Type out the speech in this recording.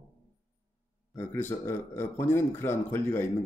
그래서 본인은 그러한 권리가 있는.